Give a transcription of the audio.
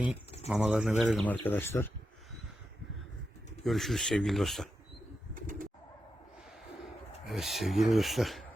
Mamalarını verelim arkadaşlar. Görüşürüz sevgili dostlar. Evet sevgili dostlar.